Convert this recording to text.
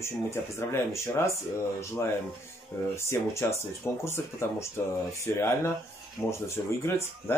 Общем, мы тебя поздравляем еще раз, желаем всем участвовать в конкурсах, потому что все реально, можно все выиграть, да?